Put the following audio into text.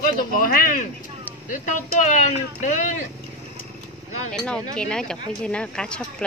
Peb noj ua ke na cov phooj ywg na, qab tshaj plaws.